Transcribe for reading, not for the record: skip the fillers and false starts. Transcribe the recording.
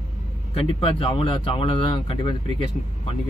கண்டிப்பாக அது அவங்கள தான் கண்டிப்பாக இந்த ப்ரிகாஷன் பண்ணிக்கணும்.